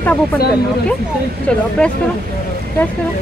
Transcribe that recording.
तब ओपन करना। ओके चलो प्रेस करो, प्रेस करो।